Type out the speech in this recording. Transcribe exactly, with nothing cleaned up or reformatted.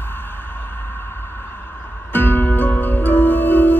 (no speech)